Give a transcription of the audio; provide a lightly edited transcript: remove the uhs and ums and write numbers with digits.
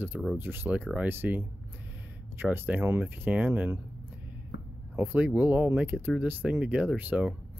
If the roads are slick or icy, try to stay home if you can, and hopefully we'll all make it through this thing together. So.